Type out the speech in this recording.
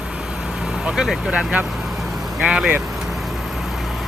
ออกเครื่องเลดจอแดนครับ งาเลด